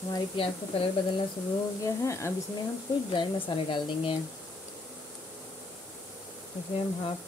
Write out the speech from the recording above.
हमारी प्याज का कलर बदलना शुरू हो गया है। अब इसमें हम कुछ ड्राई मसाले डाल देंगे। इसमें हम हाफ